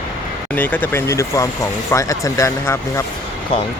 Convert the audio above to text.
อันนี้ก็จะเป็นยูนิฟอร์มของ Flight Attendant นะครับนี่ครับของ